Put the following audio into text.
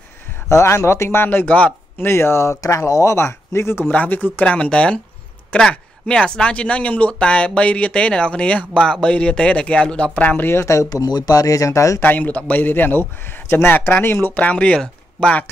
អាចមករកទិញបាននៅ God នេះក្រាស់ល្អបាទនេះគឺកម្រាស់វាគឺក្រាស់មែនតើក្រាស់មានអាស្ដាងជាងហ្នឹងខ្ញុំលក់តែ3រៀលទេអ្នកនរគ្នាបាទ3រៀលទេដែលគេឲ្យលក់ដល់5រៀលទៅ6 7រៀលចឹងទៅតែខ្ញុំលក់តែ3រៀលទេអានោះចំណែកអាក្រាស់នេះខ្ញុំលក់5រៀលបាទ។